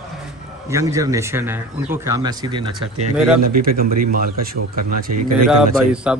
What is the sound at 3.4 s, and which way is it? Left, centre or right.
Speech, right.